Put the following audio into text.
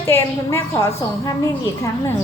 เจนคุณแม่ขอส่งภาพนิ่งอีกครั้งหนึ่ง